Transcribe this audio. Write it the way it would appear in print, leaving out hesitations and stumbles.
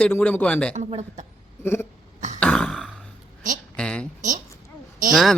സൈഡും കൂടി നമുക്ക് വേണ്ടേ? നമുക്ക് ഇവിടെ കുത്താം. ഏ? ആ.